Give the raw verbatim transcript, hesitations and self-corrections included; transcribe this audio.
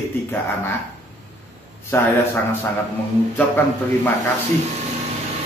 Tiga anak. Saya sangat-sangat mengucapkan terima kasih.